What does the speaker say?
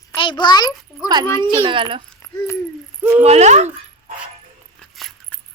এই বল, good morning. পালিয়ে চলে গেল। বলো।